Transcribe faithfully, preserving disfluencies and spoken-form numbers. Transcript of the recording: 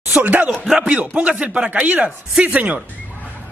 Soldado, rápido, póngase el paracaídas. Sí, señor.